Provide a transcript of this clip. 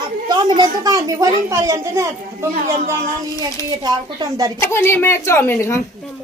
Chowmein दुकान भी खोली पर यन ना तुम यन जाना नहीं है कि ये था कुटुंबदारी। कोनी मैं चाउमीन खा।